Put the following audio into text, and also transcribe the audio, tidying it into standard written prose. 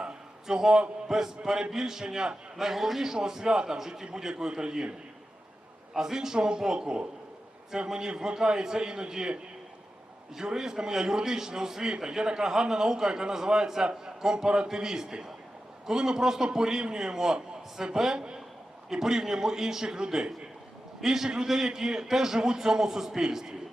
Цього без перебільшення найголовнішого свята в житті будь-якої країни. А з іншого боку, це в мені вмикається іноді юрист, моя юридична освіта. Є така гарна наука, яка називається компаративістика. Коли ми просто порівнюємо себе і порівнюємо інших людей. Інших людей, які теж живуть в цьому суспільстві.